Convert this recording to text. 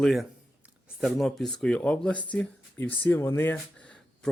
З Тернопільської області, і всі вони.